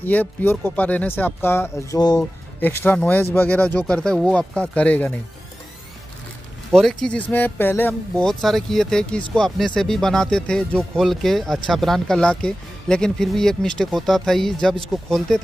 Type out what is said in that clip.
ये pure copper रहने से आपका जो एक्स्ट्रा नॉइज़ वगैरह जो करता है वो आपका करेगा नहीं। और एक चीज़ इसमें पहले हम बहुत सारे किए थे कि इसको अपने से भी बनाते थे, जो खोल के अच्छा ब्रांड का ला के, लेकिन फिर भी एक मिस्टेक होता था ही, जब इसको खोलते थे।